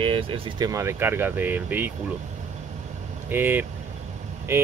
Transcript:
Es el sistema de carga del vehículo.